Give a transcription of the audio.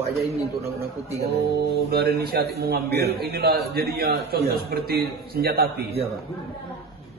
Aja ini untuk nakut-nakuti katanya. Oh, udah ada inisiatif mau ngambil, inilah jadinya contoh seperti senjata api. Iya, Pak.